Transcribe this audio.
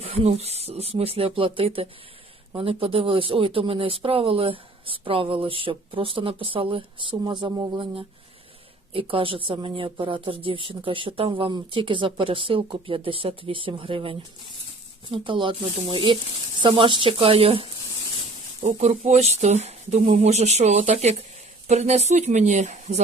Ну, в смислі оплатити. Вони подивились, ой, то ми не справили, що просто написали сума замовлення. І каже це мені оператор дівчинка, що там вам тільки за пересилку 58 гривень. Ну, та ладно, думаю. І сама ж чекаю Укрпочту. Думаю, може, що отак як принесуть мені.